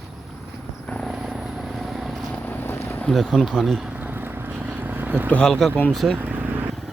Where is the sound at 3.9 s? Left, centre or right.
Right.